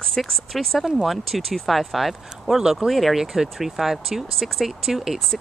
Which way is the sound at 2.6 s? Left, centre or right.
Centre.